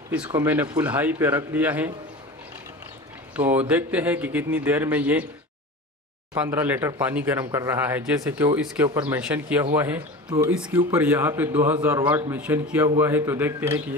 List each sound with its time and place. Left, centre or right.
0.1 s speech: centre
3.3 s a man's voice: centre
6.3 s speech: centre